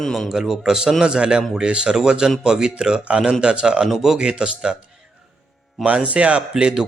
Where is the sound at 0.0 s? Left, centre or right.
Centre.